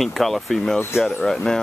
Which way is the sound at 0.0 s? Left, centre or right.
Centre.